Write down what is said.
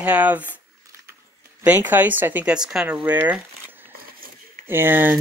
Have Bank Heist. I think that's kind of rare. And